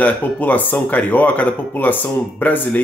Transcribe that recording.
Da população carioca, da população brasileira.